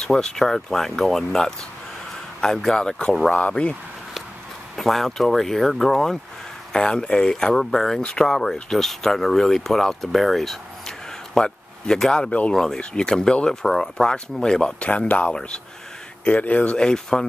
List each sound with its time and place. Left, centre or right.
0.0 s speech: centre
4.7 s speech: centre
8.0 s speech: centre
8.3 s speech: centre
12.3 s speech: left
12.5 s speech: centre
14.8 s speech: left
16.3 s speech: left
16.7 s speech: centre